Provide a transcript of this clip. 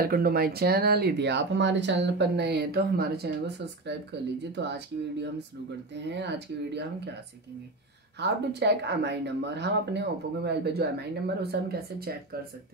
Welcome to my channel. यदि आप हमारे चैनल पर नए हैं तो हमारे चैनल को सब्सक्राइब कर लीजिए। तो आज की वीडियो हम शुरू करते हैं। आज की वीडियो हम क्या सीखेंगे, how to check MI number। हम अपने ओप्पो के मोबाइल पे जो MI number है उसे हम कैसे चेक कर सकते हैं।